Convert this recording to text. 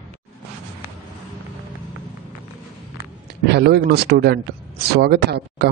Hello IGNOU student, स्वागत है आपका।